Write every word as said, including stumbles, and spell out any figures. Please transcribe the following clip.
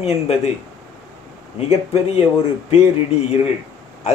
என்பது மிகப்பெரிய ஒரு பேரிடி இருள்.